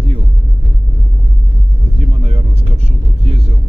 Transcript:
Дима, наверное, с ковшом тут ездил.